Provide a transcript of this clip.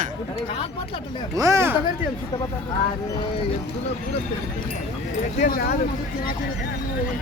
కాల్పట్లు అట్లా లేవు. ఎంత పెడితే ఏం చిత్తపత్త? అరే, ఎద్దులకు కూడా పెట్టేది కాదు.